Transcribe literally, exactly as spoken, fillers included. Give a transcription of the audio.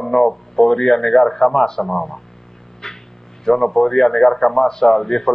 No podría negar jamás a Mahoma. Yo no podría negar jamás al viejo.